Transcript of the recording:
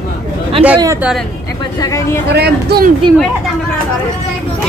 ধরেন একবার জায়গায় নিয়ে একদম দিমু।